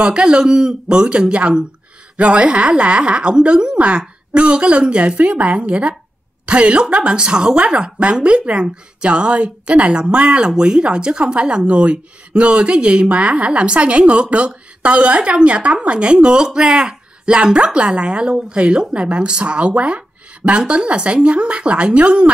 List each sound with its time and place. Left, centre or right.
0.0 s a woman's voice: centre